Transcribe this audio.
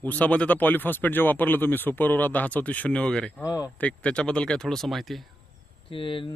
ऊसामध्ये आता पॉलिफॉस्फेट जे वापरलं तुम्ही सुपर ओरा 10-34-0 वगैरे, हो. ते त्याच्याबद्दल काय थोडंसं माहिती? ते.